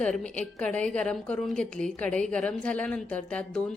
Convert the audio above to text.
तर मी एक कढई गरम करून घेतली. कढई गरम झाल्यानंतर त्यात 2